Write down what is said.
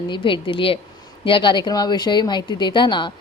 भेट दिली आहे. या कार्यक्रमाविषयी माहिती देताना.